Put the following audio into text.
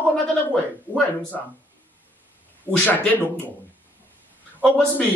Konakele kuwena, uwena umsamo. Ushade nokungcola. Okwesibili.